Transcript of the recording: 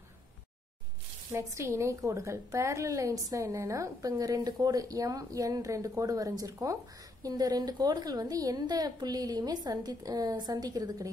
Next இணை கோடுகள். Parallel லைன்ஸ்னா என்னன்னா, இப்போ இங்கே ரெண்டு கோடு எம் என் ரெண்டு கோடு வரைஞ்சிருக்கோம். இந்த ரெண்டு கோடுகள் வந்து எந்த புள்ளியிலையுமே சந்திக்கிறது கிடையாது.